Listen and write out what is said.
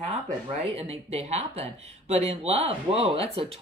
Happen, right? And they happen. But in love, whoa, that's a